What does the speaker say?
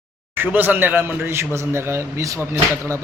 शुभ संध्याकाळ मंडळी, शुभ संध्याकाळ. मी स्वप्नील कात्रडा.